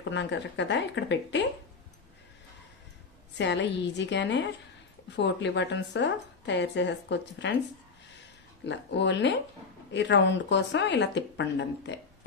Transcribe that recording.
పెట్టుకున్నాం కదా, ఇక్కడ పెట్టి చాలా ఈజీగానే పోట్లీ బటన్స్ తయారు చేసేసుకోవచ్చు ఫ్రెండ్స్. ఇలా ఓన్లీ ఈ రౌండ్ కోసం ఇలా తిప్పండి అంతే.